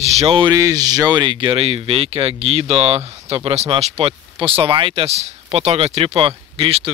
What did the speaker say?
Žiauriai, žiauriai gerai veikia, gydo, ta prasme, aš po savaitės, po tokio tripo grįžtu.